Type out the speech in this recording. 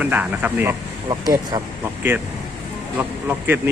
มันด่านนะครับนี่ ล็อกเก็ตครับ ล็อกเก็ต ล็อกเก็ต